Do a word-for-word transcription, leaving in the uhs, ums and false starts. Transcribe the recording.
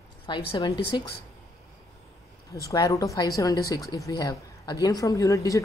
five seventy-six. Square root of five seventy-six, if we have, again from unit digit.